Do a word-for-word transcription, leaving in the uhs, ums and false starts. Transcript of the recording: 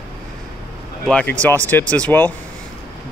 Black exhaust tips as well.